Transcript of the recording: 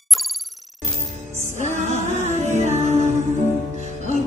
Sayang.